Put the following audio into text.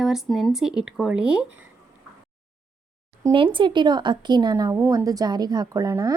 Hours ನೆನೆಸಿ ಇಟ್ಕೊಳ್ಳಿ. ನೆನೆಸಿಟ್ಟಿರೋ ಅಕ್ಕಿನ ನಾವು ಒಂದು ಜಾರಿಗೆ ಹಾಕ್ಕೊಳ್ಳೋಣ.